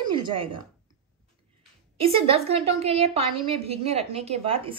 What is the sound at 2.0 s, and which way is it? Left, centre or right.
A woman's voice, centre.